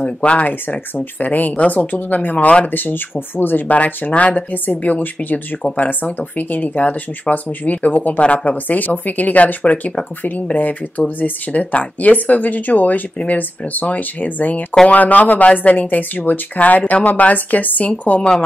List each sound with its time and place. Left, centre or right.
0.0 s speech: left
14.7 s speech: left
15.0 s speech: left